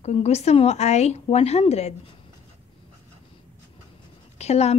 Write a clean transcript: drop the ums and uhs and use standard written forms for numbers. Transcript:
Kung gusto mo ay 100 km.